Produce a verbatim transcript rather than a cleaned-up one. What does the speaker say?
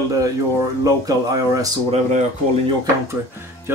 Your local I R S or whatever they are called in your country.